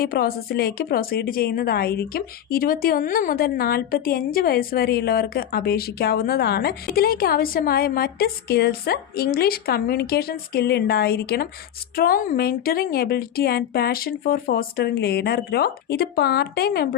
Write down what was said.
ഈ പ്രോസസ്സിലേക്ക് പ്രൊസീഡ് ചെയ്യുന്നതായിരിക്കും. 21 മുതൽ 45 വയസ്സ് വരെയുള്ളവർക്ക് അപേക്ഷിക്കാവുന്നതാണ്. ഇതിലേക്ക് ആവശ്യമായ മറ്റ് skills: English communication skill ഉണ്ടായിരിക്കണം, strong mentoring ability and passion for fostering learner growth. ഇത് പാർട്ട് ടൈം.